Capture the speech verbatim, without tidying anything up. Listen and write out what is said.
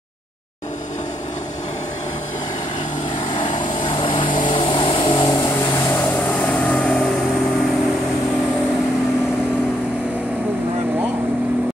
Moving right along.